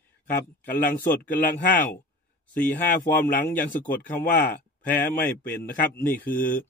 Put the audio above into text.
ครับกำลังสดกำลังห้าว 4-5 ฟอร์มหลังยังสะกดคำว่าแพ้ไม่เป็นนะครับ นี่คือ